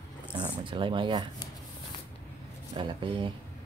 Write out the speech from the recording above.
Đó, mình sẽ lấy máy ra. Đây là cái.